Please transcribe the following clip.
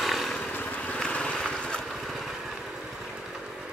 (no speech)